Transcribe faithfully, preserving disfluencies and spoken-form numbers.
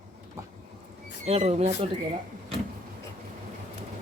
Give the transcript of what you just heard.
ഞങ്ങൾ റൂമിനകത്തോട്ട് കയറാം.